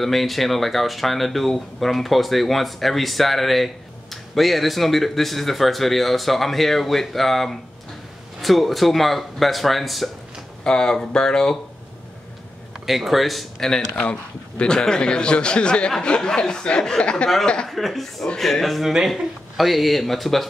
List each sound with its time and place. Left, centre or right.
0.0 s speech: centre
10.6 s a man's voice: centre
12.8 s speech: centre
13.7 s a man's voice: centre
17.6 s speech: centre